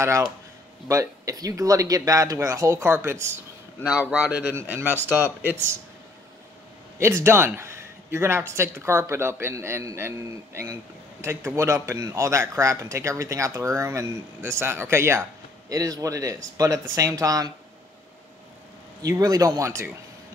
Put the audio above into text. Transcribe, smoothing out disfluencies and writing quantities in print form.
Out. But if you let it get bad to where the whole carpet's now rotted and messed up, it's done. You're gonna have to take the carpet up and take the wood up and all that crap and take everything out the room and this, that. Okay, yeah, it is what it is. But at the same time, you really don't want to.